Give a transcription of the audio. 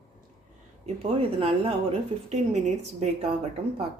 இப்போது இது நல்லா ஒரு 15 மினிட்ஸ் பேக் ஆகட்டும், பார்க்கலாம்.